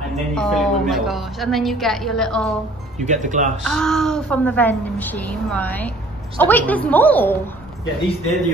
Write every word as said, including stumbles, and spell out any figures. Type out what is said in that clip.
And then you fill it with Oh my milk. gosh. And then you get your little... You get the glass. Oh, from the vending machine, right. Oh wait, there's more. Yeah, these, they're the